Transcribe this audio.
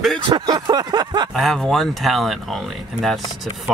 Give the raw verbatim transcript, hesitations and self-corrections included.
Bitch. I have one talent only, and that's to fart.